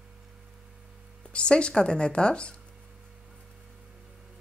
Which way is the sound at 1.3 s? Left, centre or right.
Centre.